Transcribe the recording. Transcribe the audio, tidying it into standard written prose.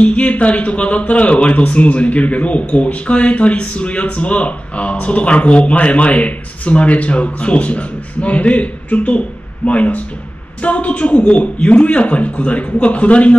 逃げたりとかだったら割とスムーズにいけるけど、こう控えたりするやつは外からこう前へ前へ包まれちゃう感じなんですね。なんでちょっとマイナスと。スタート直後緩やかに下り、ここが下りにな